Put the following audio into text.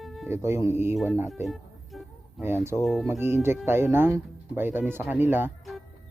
Ito yung iiwan natin. Ayan, so mag-i-inject tayo ng vitamin sa kanila.